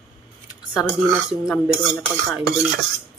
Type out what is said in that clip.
Sardinas yung number 1 na pagkain doon.